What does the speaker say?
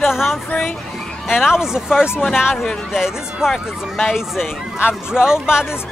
Humphrey, and I was the first one out here today. This park is amazing. I've drove by this